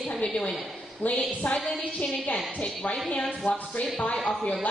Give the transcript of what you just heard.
Time you're doing it. Side lady chain again. Take right hands, walk straight by off your left.